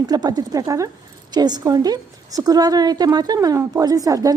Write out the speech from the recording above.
ఇంట్లో పద్ధతి ప్రకారం చేసుకోండి. శుక్రవారం అయితే మాత్రం మనం పోలిన.